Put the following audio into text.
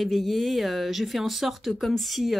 Réveillé, je fais en sorte comme si